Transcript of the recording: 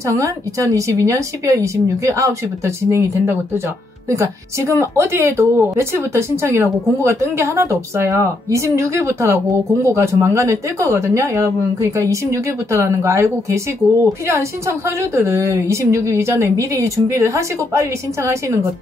신청은 2022년 12월 26일 9시부터 진행이 된다고 뜨죠. 그러니까 지금 어디에도 며칠부터 신청이라고 공고가 뜬 게 하나도 없어요. 26일부터라고 공고가 조만간에 뜰 거거든요. 여러분, 그러니까 26일부터라는 거 알고 계시고 필요한 신청 서류들을 26일 이전에 미리 준비를 하시고 빨리 신청하시는 것도.